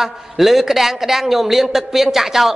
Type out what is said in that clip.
ឬក្តាំងក្តាំងញោមលៀងទឹកពីងចាក់ចោល។